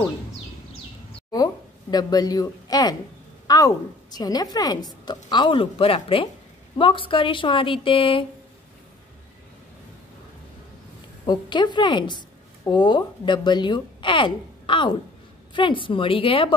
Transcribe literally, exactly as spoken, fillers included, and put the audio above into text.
O W L owl છે ને friends? તો આઉલ ઉપર આપણે બોક્સ કરીશું આ રીતે. Okay friends, O W L owl. Friends, મળી ગયા.